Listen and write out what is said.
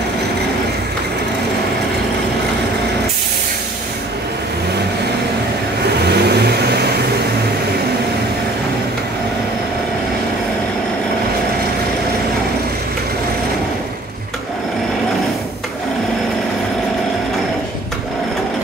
(no speech)